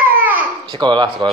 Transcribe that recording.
Sekolah, sekolah.